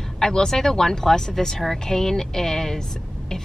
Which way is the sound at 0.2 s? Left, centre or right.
Left.